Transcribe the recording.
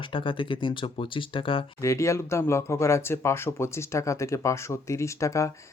টাকা থেকে 325 টাকা। রেডি আলুর দাম লক্ষ্য করা যাচ্ছে 525 টাকা থেকে 530 টাকা।